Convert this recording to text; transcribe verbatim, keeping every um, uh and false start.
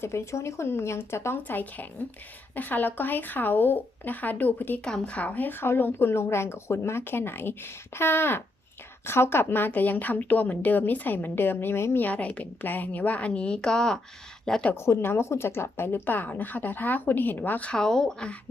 จะเป็นช่วงที่คุณยังจะต้องใจแข็งนะคะ แล้วก็ให้เขานะคะดูพฤติกรรมเขาให้เขาลงทุนลงแรงกับคุณมากแค่ไหน ถ้า เขากลับมาแต่ยังทำตัวเหมือนเดิมนิสัยเหมือนเดิมยังไม่มีอะไรเปลี่ยนแปลงเนี่ยว่าอันนี้ก็แล้วแต่คุณนะว่าคุณจะกลับไปหรือเปล่านะคะ แต่ถ้าคุณเห็นว่าเขาอ่ะ